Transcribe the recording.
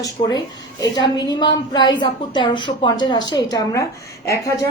করে। এটা minimum price আপু 1350 আসে, এটা আমরা 1000।